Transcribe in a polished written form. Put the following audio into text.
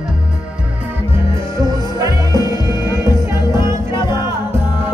Sus caricias más grabadas.